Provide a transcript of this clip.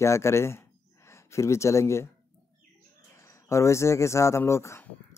क्या करें, फिर भी चलेंगे। और वैसे के साथ हम लोग।